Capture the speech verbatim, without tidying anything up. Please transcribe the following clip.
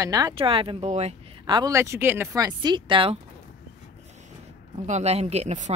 Not driving, boy. I will let you get in the front seat, though. I'm gonna let him get in the front.